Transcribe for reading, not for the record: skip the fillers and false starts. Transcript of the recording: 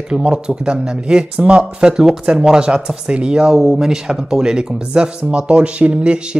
مرضت وكذا من ملهيه، سما فات الوقت المراجعة التفصيلية ومانيش حاب نطول عليكم بزاف. سما طول الشيء المليح الشيء.